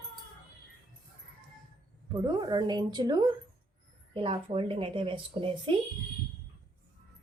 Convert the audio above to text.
ఇప్పుడు 2 ఇంచులు ఇలా ఫోల్డింగ్ అయితే వేసుకునేసి.